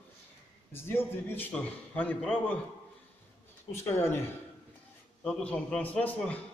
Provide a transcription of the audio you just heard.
Сделайте вид, что они правы, пускай они дадут вам пространство.